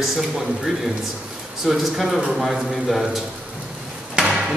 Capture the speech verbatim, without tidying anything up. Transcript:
Simple ingredients. So it just kind of reminds me that.